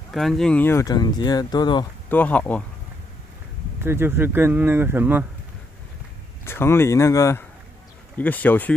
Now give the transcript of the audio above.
干净又整洁，多多多好啊！这就是跟那个什么城里那个一个小区。